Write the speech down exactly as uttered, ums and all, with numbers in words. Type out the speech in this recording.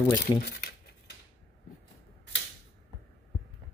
With me.